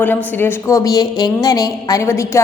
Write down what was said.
പോലും സുരേഷ് ഗോപിയെ എങ്ങനെ അനുവദിക്കാ.